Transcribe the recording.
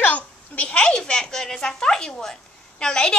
Don't behave that good as I thought you would. Now lay down.